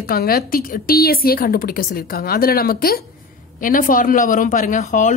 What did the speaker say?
இருக்காங்க? டிஎஸ்ஏ கண்டுபிடிக்க சொல்லியிருக்காங்க. அதுல நமக்கு என்ன ஃபார்முலா வரும் பாருங்க.